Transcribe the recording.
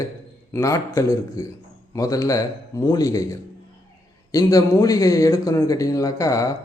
நாட்கள் இருக்குது. முதல்ல மூலிகைகள். இந்த மூலிகையை எடுக்கணும்னு கேட்டிங்கனாக்கா